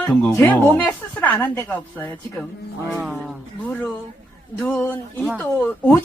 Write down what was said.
거고. 제 몸에 수술 안 한 데가 없어요, 지금. 무릎, 눈, 이 또.